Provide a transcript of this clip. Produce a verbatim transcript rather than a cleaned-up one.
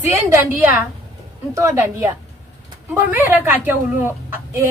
Sen dandiya n tɔ dandiya n bɔn me yɛrɛ k'a kɛ olu.